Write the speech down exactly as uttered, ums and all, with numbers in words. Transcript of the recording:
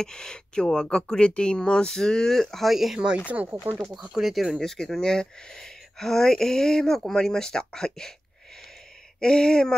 今日は隠れています。はい。まあ、いつもここのとこ隠れてるんですけどね。はい。えー、まあ困りました。はい。えー、まあ。